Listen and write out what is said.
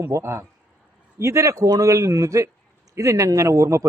ഇതര കോണുകളിൽ നിന്നിട്ട് ഇതെന്നെ അങ്ങനെ ഓർമ്മപ്പെടുത്തും.